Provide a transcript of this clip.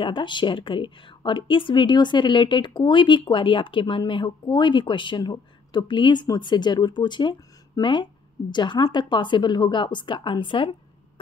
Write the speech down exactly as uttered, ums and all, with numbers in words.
ज़्यादा शेयर करें। और इस वीडियो से रिलेटेड कोई भी क्वेरी आपके मन में हो, कोई भी क्वेश्चन हो तो प्लीज़ मुझसे ज़रूर पूछें, मैं जहाँ तक पॉसिबल होगा उसका आंसर।